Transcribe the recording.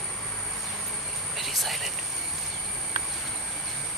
Very silent.